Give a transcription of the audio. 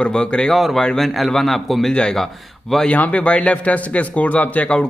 Work करेगा और Widevine L1 आपको मिल जाएगा। यहाँ पे wild life test के स्कोर्स आप चेकआउट।